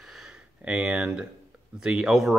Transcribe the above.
And the overall